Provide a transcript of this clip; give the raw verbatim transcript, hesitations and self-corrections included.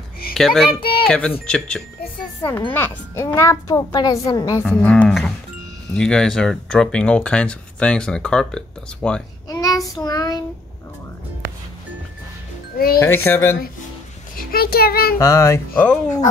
Kevin, Kevin, Chip Chip. This is a mess. It's not poop, but it's a mess in the Mm-hmm. carpet. You guys are dropping all kinds of things on the carpet. That's why. And that slime. Hey, Kevin. Hi, Kevin. Hi. Oh.